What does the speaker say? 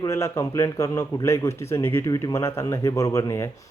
वेळेला कंप्लेंट करणं, कुठल्याही गोष्टीचं निगेटिव्हिटी मनात आणणं हे बरोबर नाही आहे.